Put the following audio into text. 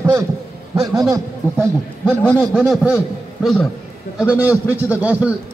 Prayed, thank you. When I prayed, praise the Lord. When I was preaching the gospel.